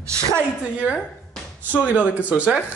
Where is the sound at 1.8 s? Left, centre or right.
Centre.